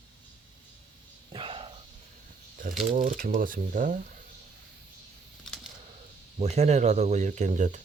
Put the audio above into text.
자, 이렇게 먹었습니다. 뭐 현애라도 이렇게 이제.